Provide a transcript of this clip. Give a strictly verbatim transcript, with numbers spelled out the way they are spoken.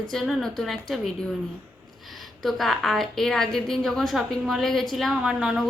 জন্য নতুন একটা ভিডিও নিয়ে। তো এর আগের দিন যখন শপিং মলে গেছিলাম, আমার ননদ।